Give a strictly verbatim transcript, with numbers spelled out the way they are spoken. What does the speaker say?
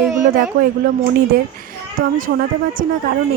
এগুলো দেখো, এগুলো মণিদের। তো আমি শোনাতে পারছি না, কারণ।